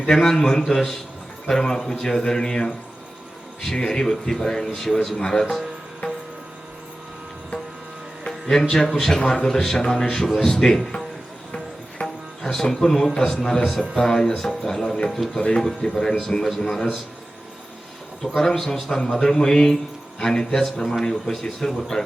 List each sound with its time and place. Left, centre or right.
0.1 s speech: centre
3.8 s speech: centre
8.3 s music: centre
8.7 s speech: centre
12.0 s music: centre
13.1 s speech: centre
15.4 s speech: left
18.3 s speech: centre